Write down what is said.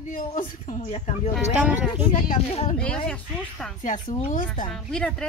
Dios, como ya cambió. Estamos aquí. Ya cambiaron. Ellos se asustan. Se asustan. Mira,